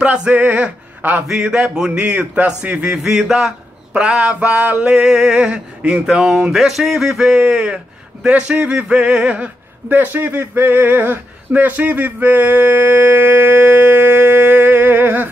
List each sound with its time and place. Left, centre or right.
0.0 s male singing: right
1.2 s speech: centre
2.0 s mantra: right
3.0 s speech: centre
4.1 s mantra: right
4.9 s speech: centre
9.8 s speech: right